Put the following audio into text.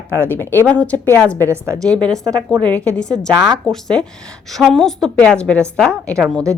আপনারা দিবেন। এবার হচ্ছে পেঁয়াজ বেরেস্তা, যে বেরেস্তাটা করে রেখে দিছে, যা করছে সমস্ত পেঁয়াজ বেরেস্তা এটার মধ্যে।